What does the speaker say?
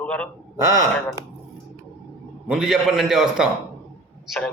ముందు చెప్పండి అంటే వస్తాం. సరే.